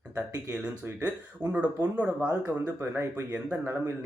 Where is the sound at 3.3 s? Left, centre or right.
Centre.